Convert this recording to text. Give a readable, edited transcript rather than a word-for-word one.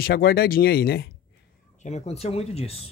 Deixar guardadinho aí, né? Já me aconteceu muito disso.